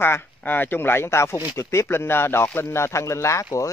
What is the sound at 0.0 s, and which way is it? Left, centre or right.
Speech, left.